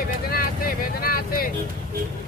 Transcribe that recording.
বেদনা আছে, বেদনা আছে।